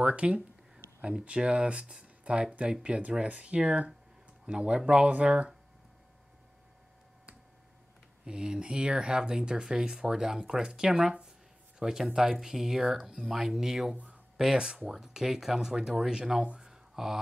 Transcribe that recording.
Working. Let me just type the IP address here on a web browser. And here have the interface for the Amcrest camera. So I can type here my new password. Okay, comes with the original.